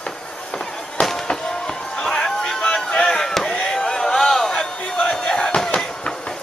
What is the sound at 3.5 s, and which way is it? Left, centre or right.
Chop, left.